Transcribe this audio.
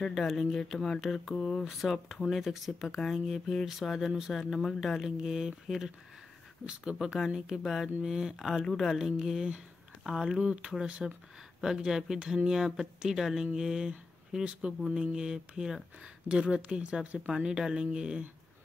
डालेंगे, टमाटर को सॉफ्ट होने तक से पकाएंगे। फिर स्वाद अनुसार नमक डालेंगे। फिर उसको पकाने के बाद में आलू डालेंगे। आलू थोड़ा सा पक जाए फिर धनिया पत्ती डालेंगे, फिर उसको भूनेंगे। फिर ज़रूरत के हिसाब से पानी डालेंगे।